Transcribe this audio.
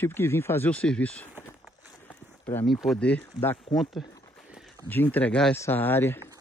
Tive que vir fazer o serviço para mim poder dar conta de entregar essa área.